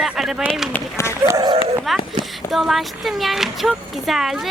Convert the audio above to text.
Arabaya bindik arkadaşlarımla. Dolaştım, yani çok güzeldi.